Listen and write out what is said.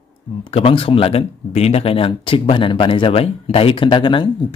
गोबां सम लागोन, बेनि थाखायनो आं ट्रिक बाहायनानै बानाय जाबाय। दायो खोन्थागोन आं।